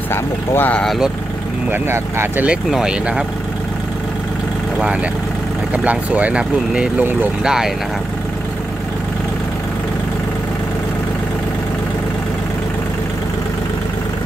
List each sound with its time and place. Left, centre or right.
0.1 s speech: left
0.8 s speech: centre
1.7 s speech: right
2.7 s speech: centre
5.7 s speech: right